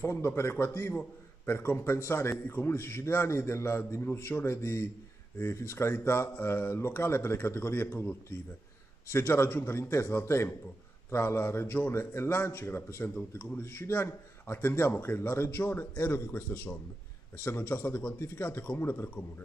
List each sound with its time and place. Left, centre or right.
0.0 s a man's voice: left